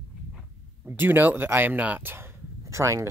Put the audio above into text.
Do note that I am not trying to